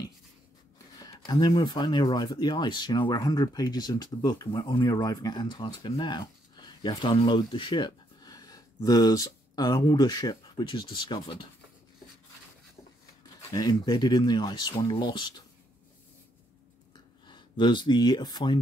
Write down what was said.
And then we finally arrive at the ice. You know, we're 100 pages into the book and we're only arriving at Antarctica now. You have to unload the ship. There's an older ship which is discovered, embedded in the ice, one lost. There's the finding.